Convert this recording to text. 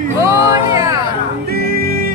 Morya.